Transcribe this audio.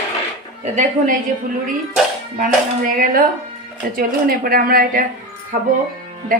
তো দেখুন এই যে ফুলুরি বানানো হয়ে গেল। তো চলুন এরপরে আমরা এটা খাবো।